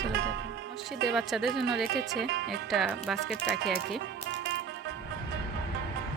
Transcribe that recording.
চলে যাব। মসজিদে বাচ্চাদের জন্য রেখেছে একটা বাস্কেট রাখে আর কি।